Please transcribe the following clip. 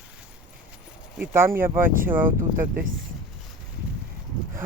І там я бачила отут десь.